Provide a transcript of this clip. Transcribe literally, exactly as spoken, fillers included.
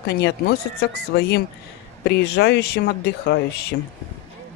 Они относятся к своим приезжающим отдыхающим.